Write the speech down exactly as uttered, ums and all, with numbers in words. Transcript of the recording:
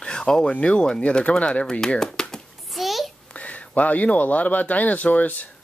Oh, a new one. Yeah, they're coming out every year. See? Wow, you know a lot about dinosaurs.